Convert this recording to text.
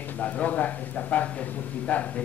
La droga es capaz de suscitar.